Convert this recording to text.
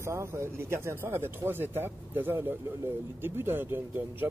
Phare, les gardiens de phare avaient trois étapes. C'est-à-dire le début d'un job.